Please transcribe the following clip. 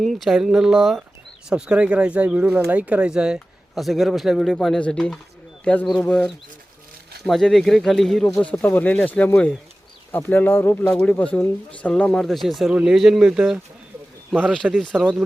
चॅनलला सबस्क्राईब करायचं आहे, व्हिडिओला लाईक करायचं आहे, असं घर बसल्या व्हिडिओ पाहण्यासाठी. त्याचबरोबर माझ्या देखरेखीखाली ही रोपं स्वतः भरलेली असल्यामुळे आपल्याला रोप लागवडीपासून सल्ला, मार्गदर्शन, सर्व नियोजन मिळतं. महाराष्ट्रातील सर्वात मोठी.